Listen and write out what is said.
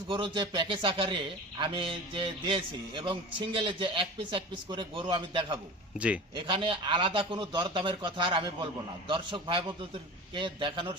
গরু যে প্যাকেজ আকারে আমি যে দিয়েছি এবং সিঙ্গেলে যে এক পিস এক পিস করে গরু আমি দেখাবো। জি। এখানে আলাদা কোনো দরদামের কথা আর আমি বলবো না। দর্শক ভাই বোনদেরকে দেখানোর।